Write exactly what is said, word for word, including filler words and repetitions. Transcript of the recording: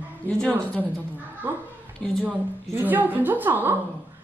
유지연 진짜 괜찮더라. 어? 유지연. 유지연 괜찮지 않아? 어.